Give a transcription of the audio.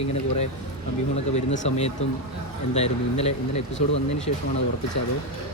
ഇങ്ങനെ കുറേ അഭ്യൂഹങ്ങളൊക്കെ വരുന്ന സമയത്തും എന്തായിരുന്നു? ഇന്നലെ എപ്പിസോഡ് വന്നതിന് ശേഷമാണ് അത് ഉറപ്പിച്ചത്, അതോ?